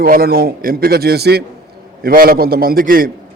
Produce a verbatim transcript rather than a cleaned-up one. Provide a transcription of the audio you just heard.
వాళ్ళను ఎంపిక చేసి ఇవాళ కొంతమందికి.